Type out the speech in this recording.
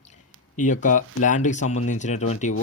ఈ యొక్క ల్యాండ్కి సంబంధించినటువంటి.